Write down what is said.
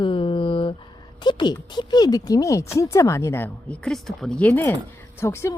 그 티피 느낌이 진짜 많이 나요. 이 크리스토퍼는. 얘는 적심.